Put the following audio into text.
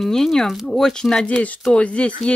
Мнению. Очень надеюсь, что здесь есть.